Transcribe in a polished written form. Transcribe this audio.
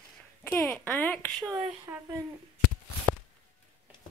Okay, I actually haven't.